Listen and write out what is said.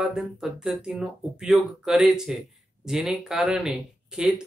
ઉત્પાદન પદ્ધતિનો ઉપયોગ કરે છે, જેને કારણે ખેત.